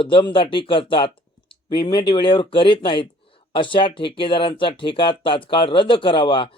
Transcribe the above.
दमदाटी करतात, पेमेंट वेळेवर करीत नाहीत, अशा ठेकेदारांचा ठेका तात्काळ रद्द करावा.